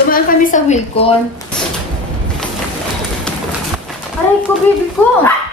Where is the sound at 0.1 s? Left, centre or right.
Left.